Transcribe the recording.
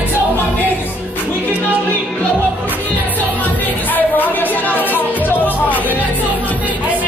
Told my niggas, we can only blow up from here. I told my niggas. Hey, bro, I guess I gotta talk one more time, man.